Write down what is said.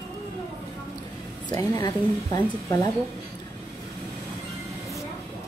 So, ayan ang ating pansit palabok.